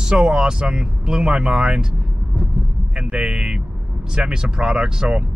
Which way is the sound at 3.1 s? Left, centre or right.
Right.